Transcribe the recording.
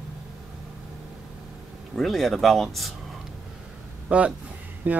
Really out of balance. But,